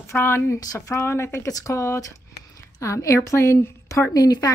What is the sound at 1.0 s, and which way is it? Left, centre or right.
A woman's voice, left.